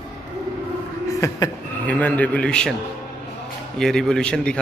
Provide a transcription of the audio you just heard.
Human revolution, ये revolution दिखा।